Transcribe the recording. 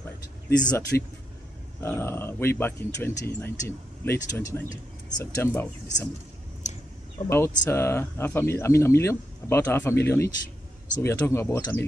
Right. This is a trip way back in 2019, late 2019, September or December. About half a million, I mean a million, about half a million each. So we are talking about a million.